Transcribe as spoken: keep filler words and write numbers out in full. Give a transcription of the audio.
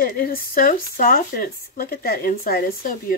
It is so soft, and it's, look at that inside. It's so beautiful.